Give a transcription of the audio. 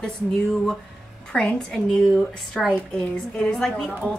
This new print and new stripe is, it is like the